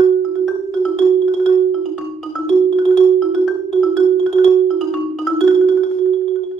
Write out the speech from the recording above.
(no speech)